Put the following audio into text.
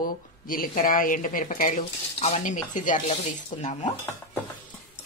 జీలకర్ర, ఎండుమిరపకాయలు అవన్నీ మిక్సీ జార్లోకి తీసుకుందాము.